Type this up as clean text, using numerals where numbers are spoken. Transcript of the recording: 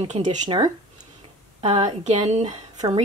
Conditioner. Again, from